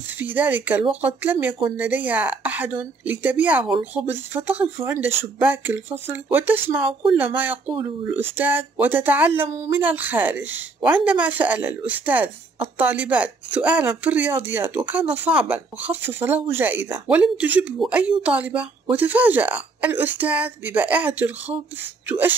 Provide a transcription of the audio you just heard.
في ذلك الوقت لم يكن لديها أحد لتبيعه الخبز، فتقف عند شباك الفصل وتسمع كل ما يقوله الأستاذ وتتعلم من الخارج. وعندما سأل الأستاذ الطالبات سؤالا في الرياضيات وكان صعبا وخصص له جائزة، ولم تجبه أي طالبة. وتفاجأ الأستاذ ببائعة الخبز.